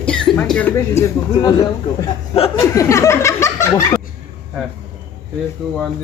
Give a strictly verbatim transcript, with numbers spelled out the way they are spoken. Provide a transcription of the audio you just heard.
মানুষের বেশি দেখবো, হ্যাঁ, three two one.